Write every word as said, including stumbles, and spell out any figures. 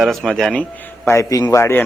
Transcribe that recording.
સરસ મજાની પાઇપિંગ વાળી.